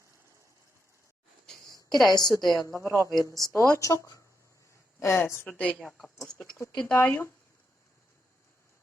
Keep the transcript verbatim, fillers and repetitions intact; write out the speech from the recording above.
Кидаю сюди лавровий листочок, сюди я капусточку кидаю.